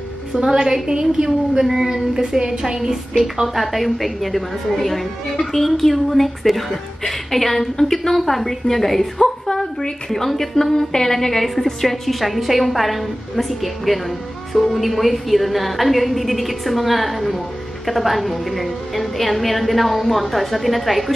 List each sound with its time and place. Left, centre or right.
0.3 s a woman's voice: right
1.7 s a sound: centre
2.1 s a woman's voice: centre
3.4 s a woman's voice: centre